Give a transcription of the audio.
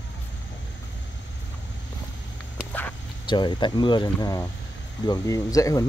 Trời tạnh mưa nên là đường đi cũng dễ hơn.